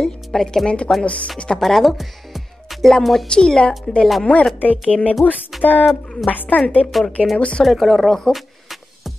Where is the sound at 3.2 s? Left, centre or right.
Centre.